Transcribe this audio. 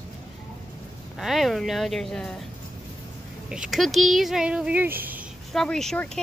I don't know. There's cookies right over here. Strawberry shortcake.